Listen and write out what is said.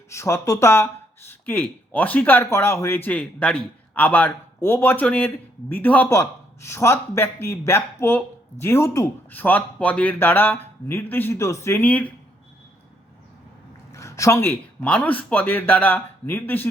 সততাকে অস্বীকার করা হয়েছে দাঁড়ি। আবার ও বচনের বিধেয়পদ সৎ ব্যক্তি ব্যাপ্য, যেহেতু সৎ পদের দ্বারা নির্দেশিত শ্রেণীর সঙ্গে মানুষ পদের দ্বারা নির্দেশিত।